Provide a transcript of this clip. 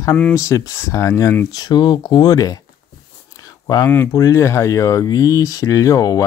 34년 추 9월에 왕불례하여 위신료.